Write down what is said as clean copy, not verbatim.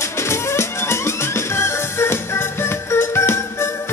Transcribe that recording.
(no speech)